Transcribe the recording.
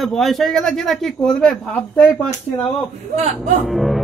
বয়স হয়ে গেলে যেটা কি করবে ভাবতেই পারছি না। ও।